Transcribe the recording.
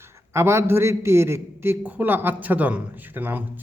আবার ধরি টি এর একটি খোলা আচ্ছাদন, সেটা নাম হচ্ছে।